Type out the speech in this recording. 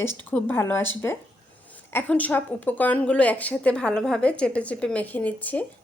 Test খুব ভালো আসবে। এখন সব উপকরণগুলো একসাথে ভালোভাবে চেপে চেপে মেখে নিচ্ছি।